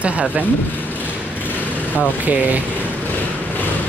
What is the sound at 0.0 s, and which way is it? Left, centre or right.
Speech, right.